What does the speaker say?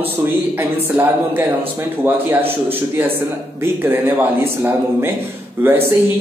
हुई, I mean Salaar में उनका अनाउंसमेंट हुआ कि आज श्रुति हासन भी रहने वाली है सलार मूवी में, वैसे ही।